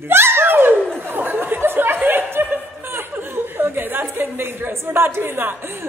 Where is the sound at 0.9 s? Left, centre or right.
Right.